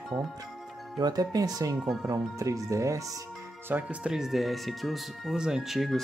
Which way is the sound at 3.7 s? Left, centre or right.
Right.